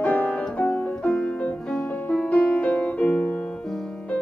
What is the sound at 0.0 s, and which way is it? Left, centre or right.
Music, left.